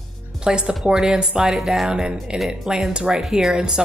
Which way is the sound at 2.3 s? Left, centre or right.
Centre.